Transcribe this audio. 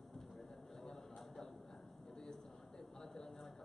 తెలంగాణ నాటకాలు కూడా ఎందుకు చేస్తున్నామంటే మన తెలంగాణ.